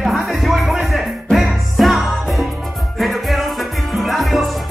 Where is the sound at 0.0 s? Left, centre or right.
Centre.